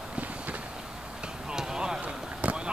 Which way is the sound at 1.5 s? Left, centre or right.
Centre.